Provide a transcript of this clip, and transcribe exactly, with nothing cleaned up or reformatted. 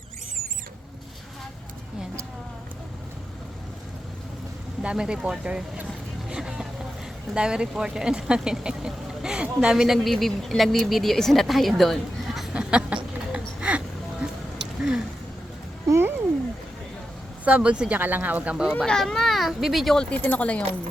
Yan. Ang daming reporter. Ang daming reporter. Ang dami, ang dami nagbibi, nagbibideo. Isa na tayo doon. Mm. So, bunso dyan ka lang ha, huwag kang bababa dyan. Mama. Bibidyo ko, titignan ko lang yung.